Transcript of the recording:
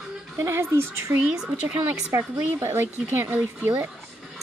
Then it has these trees, which are kind of like sparkly, but like you can't really feel it.